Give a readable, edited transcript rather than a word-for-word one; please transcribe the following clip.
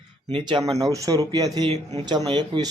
નીચામાં 900 રૂપિયાથી ઊંચામાં 21.